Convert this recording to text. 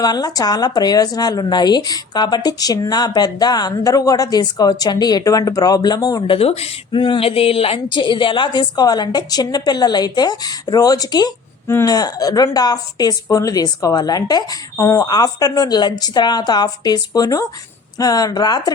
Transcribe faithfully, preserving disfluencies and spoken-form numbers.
వల్ల చాలా ప్రయోజనాలు ఉన్నాయి కాబట్టి చిన్న పెద్ద అందరూ కూడా తీసుకోవచ్చండి, ఎటువంటి ప్రాబ్లము ఉండదు. ఇది లంచ్ ఇది ఎలా తీసుకోవాలంటే చిన్నపిల్లలైతే రోజుకి రెండు హాఫ్ టీ స్పూన్లు తీసుకోవాలి. అంటే ఆఫ్టర్నూన్ లంచ్ తర్వాత half tea spoon, రాత్రి.